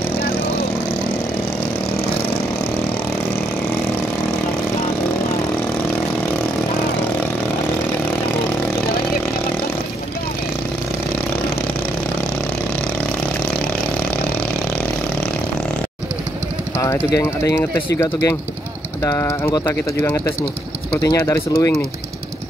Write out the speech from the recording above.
Nah, itu geng, ada yang ngetes juga tuh geng. Ada anggota kita juga ngetes nih. Sepertinya dari Seluing nih.